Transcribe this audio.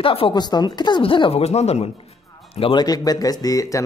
Kita fokus nonton, kita sebetulnya nggak fokus nonton, Bun. Nggak boleh clickbait guys di channel.